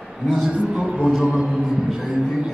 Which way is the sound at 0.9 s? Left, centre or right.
Centre.